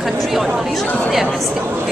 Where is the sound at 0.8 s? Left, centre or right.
Left.